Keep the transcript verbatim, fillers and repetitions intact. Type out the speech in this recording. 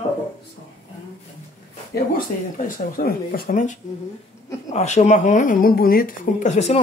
Só. Eu gostei, né? Parece, gostou mesmo? Particularmente. Uhum. Achei o marrom, né? Muito bonito. Ficou parecendo.